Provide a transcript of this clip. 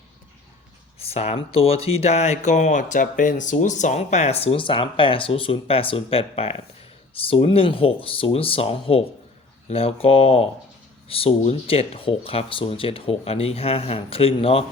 3 ตัวที่ได้ก็จะเป็น 028 038 008 088 016 026 แล้วก็ 076 ครับ 076 อันนี้ 5 ห่างครึ่งเนาะ